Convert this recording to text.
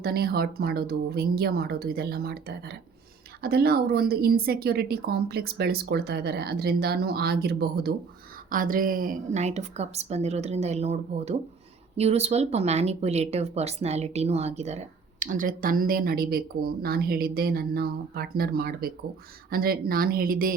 ಅಂತಲೇ ಹರ್ಟ್ ಮಾಡೋದು, ವ್ಯಂಗ್ಯ ಮಾಡೋದು, ಇದೆಲ್ಲ ಮಾಡ್ತಾ ಇದ್ದಾರೆ. ಅದೆಲ್ಲ ಅವರು ಒಂದು ಇನ್ಸೆಕ್ಯೂರಿಟಿ ಕಾಂಪ್ಲೆಕ್ಸ್ ಬೆಳೆಸ್ಕೊಳ್ತಾ ಇದ್ದಾರೆ, ಅದರಿಂದನೂ ಆಗಿರಬಹುದು. ಆದರೆ knight of cups ಬಂದಿರೋದ್ರಿಂದ ಇಲ್ಲಿ ನೋಡ್ಬೋದು, ಇವರು ಸ್ವಲ್ಪ ಮ್ಯಾನಿಪ್ಯುಲೇಟಿವ್ ಪರ್ಸ್ನಾಲಿಟಿನೂ ಆಗಿದ್ದಾರೆ. ಅಂದರೆ ತಂದೆ ನಡಿಬೇಕು, ನಾನು ಹೇಳಿದ್ದೆ ನನ್ನ ಪಾರ್ಟ್ನರ್ ಮಾಡಬೇಕು, ಅಂದರೆ ನಾನು ಹೇಳಿದ್ದೆ.